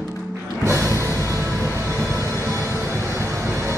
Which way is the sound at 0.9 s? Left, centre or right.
Right.